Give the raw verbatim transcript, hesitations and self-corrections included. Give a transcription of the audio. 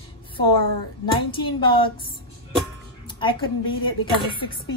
For nineteen bucks, I couldn't beat it because it's six pieces.